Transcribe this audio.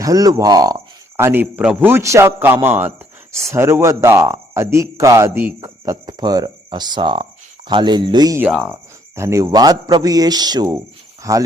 ढल व्हा आणि प्रभूच्या कामात सर्वदा अधिकाधिक तत्पर असा. हालेलुया. धन्यवाद प्रभू येशू.